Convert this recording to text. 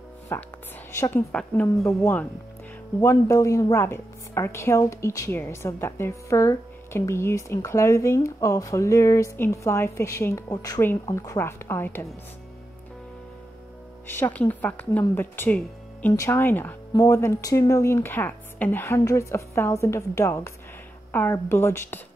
Facts. Shocking fact number 1. 1 billion rabbits are killed each year so that their fur can be used in clothing or for lures in fly fishing or trim on craft items. Shocking fact number 2. In China, more than 2 million cats and hundreds of thousands of dogs are bludgeoned.